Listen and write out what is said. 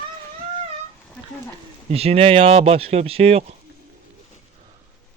İşine ya, başka bir şey yok.